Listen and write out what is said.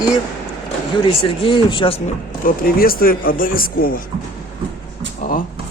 И Юрий Сергеев, сейчас мы поприветствуем обов'язково. А.